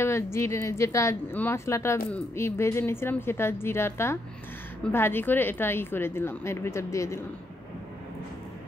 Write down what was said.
জিরে যেটা মশলাটা ভেজে নিয়েছিলাম সেটা জিরাটা ভাজি করে এটা করে দিলাম, এর ভিতর দিয়ে দিলাম।